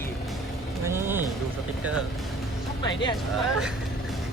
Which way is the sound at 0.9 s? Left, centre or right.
Centre.